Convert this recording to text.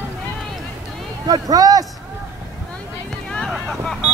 Good press.